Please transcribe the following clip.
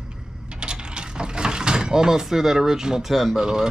Almost through that original 10, by the way.